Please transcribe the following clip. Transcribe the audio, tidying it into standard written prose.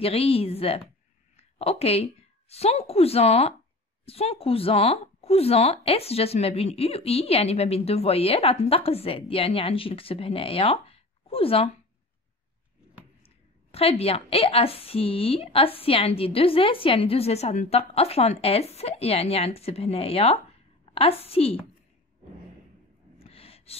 Grise. Ok. Son cousin, son cousin, cousin, S جات ما بين U I، يعني ما بين deux voyelles، غتنطق Z، يعني غنجي نكتب هنايا cousin. Très bien. Et assis, assis عندي deux S، يعني deux S غتنطق أصلا S، يعني غنكتب هنايا assis.